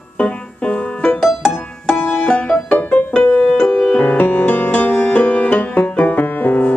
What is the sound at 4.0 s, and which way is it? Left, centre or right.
Music, left.